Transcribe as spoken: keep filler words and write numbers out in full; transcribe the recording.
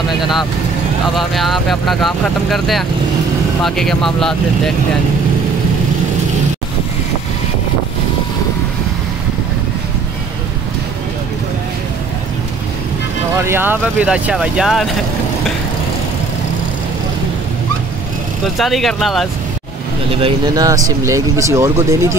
जनाब। अब हम यहाँ पे अपना काम ख़त्म करते हैं, बाकी के मामला फिर देखते हैं। और यहाँ पे भी रश है भाईजान, गुस्सा नहीं करना बस। अली भाई ने ना सिम लेके किसी और को देनी थी।